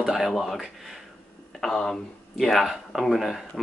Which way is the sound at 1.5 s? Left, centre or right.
Centre.